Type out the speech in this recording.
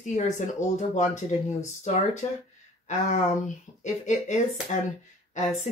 Years and older wanted a new start. If it is an